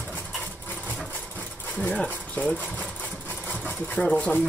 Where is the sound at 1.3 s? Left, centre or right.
Left.